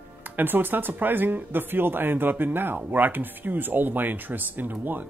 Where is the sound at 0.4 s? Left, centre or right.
Right.